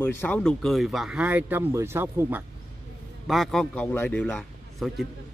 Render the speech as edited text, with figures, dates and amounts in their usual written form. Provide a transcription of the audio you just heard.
16 nụ cười và 216 khuôn mặt. Ba con còn lại đều là số 9.